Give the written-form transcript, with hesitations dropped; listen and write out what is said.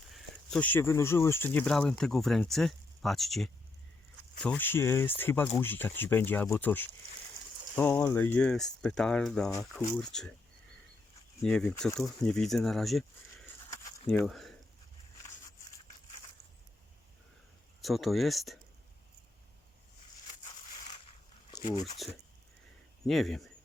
Coś się wynurzyło, jeszcze nie brałem tego w ręce. Patrzcie. Coś jest, chyba guzik jakiś będzie albo coś. Ale jest petarda, kurczę. Nie wiem co to, nie widzę na razie. Nie. Co to jest? Kurczę. Nie wiem.